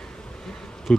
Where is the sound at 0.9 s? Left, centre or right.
Centre.